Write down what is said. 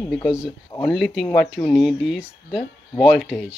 Because only thing what you need is the voltage.